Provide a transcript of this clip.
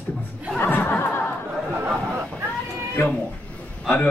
ってます。今日もある。